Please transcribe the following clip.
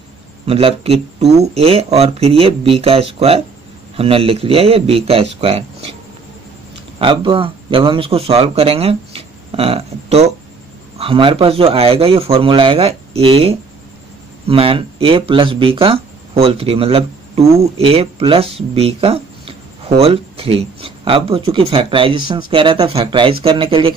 मतलब कि 2a और फिर ये b का स्क्वायर हमने लिख लिया, ये b का स्क्वायर। अब जब हम इसको सॉल्व करेंगे तो हमारे पास जो आएगा ये फॉर्मूला आएगा a plus B का होल 3, मतलब 2a plus B का होल 3। अब चूंकि फैक्टराइजेशन कह रहा था, फैक्टराइज करने के लिए।